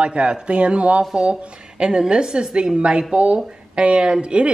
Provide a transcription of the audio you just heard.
Like a thin waffle. And then this is the maple, and it